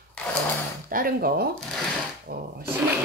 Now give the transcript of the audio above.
다른 거 심을.